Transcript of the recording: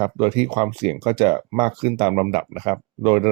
โดยที่ความเสี่ยงก็จะมากขึ้นตามลำดับนะครับ โดย